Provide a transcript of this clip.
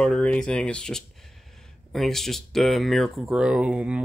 Or anything. It's just, I think it's just Miracle-Gro.